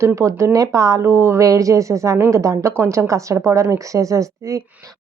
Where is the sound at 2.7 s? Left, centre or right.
Right.